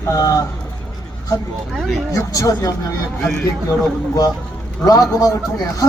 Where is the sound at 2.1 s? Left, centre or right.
Left.